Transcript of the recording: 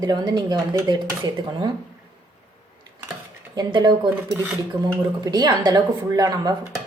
இதில் வந்து நீங்கள் வந்து இதை எடுத்து சேர்த்துக்கணும். எந்த அளவுக்கு வந்து பிடி பிடிக்குமோ முறுக்கு பிடி அந்த அளவுக்கு ஃபுல்லாக நம்ம.